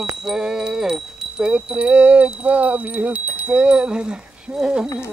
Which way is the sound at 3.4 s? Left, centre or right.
Centre.